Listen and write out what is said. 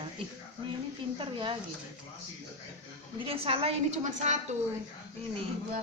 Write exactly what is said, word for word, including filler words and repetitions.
Ih, ini, ini pinter ya gitu. Jadi yang salah ini cuma satu. Ini.